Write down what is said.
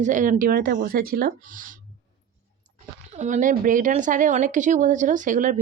ডিমারিতে বসেছিল, মানে break dance আরে অনেক কিছুই বসেছিল, সেগুলোর।